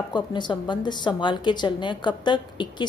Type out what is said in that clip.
आपको अपने संबंध संभाल के चलने हैं। कब तक? 21।